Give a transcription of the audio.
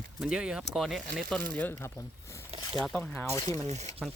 มันเยอะอยู่ครับกอนี้อันนี้ต้นเยอะครับผม เดี๋ยวต้องหาเอาที่มัน